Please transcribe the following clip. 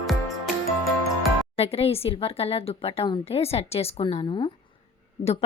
దగ్గర ఈ silver colour dupatta ఉంటే సెట్ చేసుకున్నాను.